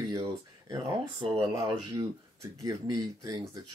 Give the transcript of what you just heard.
Videos, and also allows you to give me things that